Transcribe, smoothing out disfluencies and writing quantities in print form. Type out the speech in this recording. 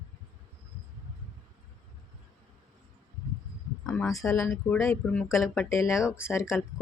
ఆ మసాలాని కూడా ఇప్పుడు ముక్కలకు పట్టేలాగా ఒకసారి కలుపుకో.